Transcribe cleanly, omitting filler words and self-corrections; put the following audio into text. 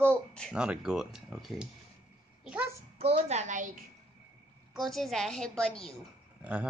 Goat. Not a goat, okay. Because goats are like, goats is a headbutt you.